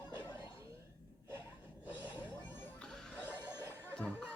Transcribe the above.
Так.